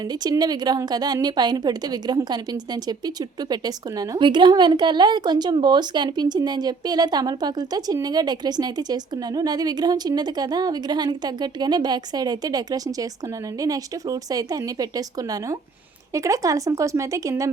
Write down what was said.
చిన్న విగ్రహం కదా, అన్ని పైన పెడితే విగ్రహం కనిపించదని చెప్పి చుట్టూ పెట్టేసుకున్నాను. విగ్రహం వెనకాల కొంచెం బోస్ కనిపించింది అని చెప్పి ఇలా తమలపాకులతో చిన్నగా డెకరేషన్ అయితే చేసుకున్నాను. నాది విగ్రహం చిన్నది కదా, ఆ విగ్రహానికి తగ్గట్టుగానే బ్యాక్ సైడ్ అయితే డెకరేషన్ చేసుకున్నానండి. నెక్స్ట్ ఫ్రూట్స్ అయితే అన్ని పెట్టేసుకున్నాను. ఇక్కడ కలసం కోసం అయితే కింద.